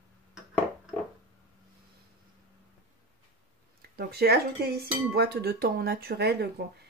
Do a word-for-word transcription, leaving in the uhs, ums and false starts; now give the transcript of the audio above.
Donc j'ai ajouté ici une boîte de thon naturel.